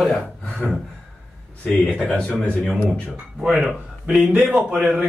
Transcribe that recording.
Sí, esta canción me enseñó mucho. Bueno, brindemos por el